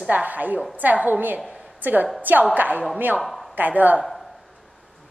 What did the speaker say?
代还有在后面这个教改有没有改的？